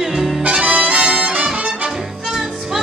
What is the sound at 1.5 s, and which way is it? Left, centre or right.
Music, right.